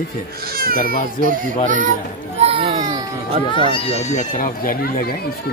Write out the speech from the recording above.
ठीक है, दरवाजे और दीवारें गिराया था। अच्छा। अभी अतराफ जाली लगा इसको।